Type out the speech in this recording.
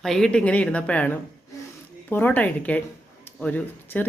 വൈകിട്ട് ഇങ്ങനെ ഇരുന്നപ്പോഴാണ് പൊറോട്ട കഴിക്കാൻ ഒരു ചെറിയ.